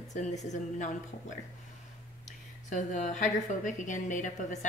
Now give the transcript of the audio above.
And this is a nonpolar. So the hydrophobic, again, made up of a